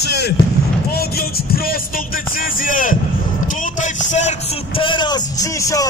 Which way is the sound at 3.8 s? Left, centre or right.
Left.